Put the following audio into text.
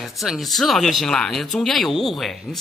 这你知道就行了，你中间有误会，你。